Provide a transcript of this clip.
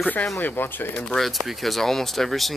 Your family a bunch of inbreds because almost every single